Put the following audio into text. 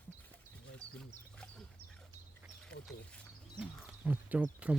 War jetzt genug. Auto. จบครับ.